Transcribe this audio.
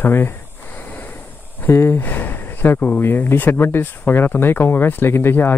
हमें ये क्या कहूँ, ये डिसएडवांटेज वगैरह तो नहीं कहूँगा गाइस, लेकिन देखिए।